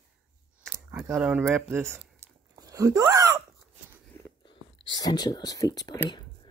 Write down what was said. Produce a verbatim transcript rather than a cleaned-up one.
I gotta unwrap this. Censor those feet, buddy.